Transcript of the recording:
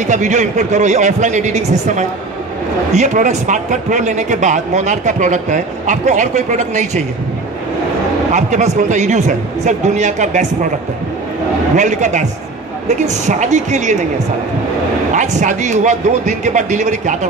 का video import करो, ये offline editing system है। ये product smart cut pro लेने के बाद मोनार्क का प्रोडक्ट है, आपको और कोई प्रोडक्ट नहीं चाहिए। आपके पास कौन सा ईड्यूस है सर, दुनिया का बेस्ट प्रोडक्ट है, वर्ल्ड का बेस्ट, लेकिन शादी के लिए नहीं है सर। आज शादी हुआ, 2 दिन के बाद डिलीवरी क्या कर।